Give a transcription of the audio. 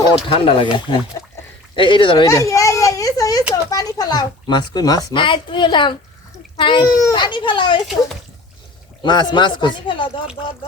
ও ঠান্ডা লাগে। হ্যাঁ, এইটা ধরো, এইটা। এই এই এসো এসো, পানি ফেলাও। মাছ কই? মাছ মাছ। আয় তুই এলাম। পানি ফেলাও, এসো। মাছ মাছ কই? পানি ফেলাও, ধর ধর।